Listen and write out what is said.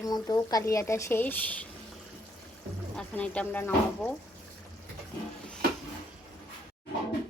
মতো কালিয়াটা শেষ, এখন এটা আমরা নামাবো।